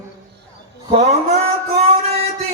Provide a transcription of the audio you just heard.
ক্ষমা করে।